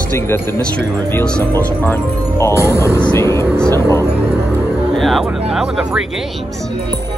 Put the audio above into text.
That the mystery reveal symbols aren't all of the same symbol. Yeah, I want the free games.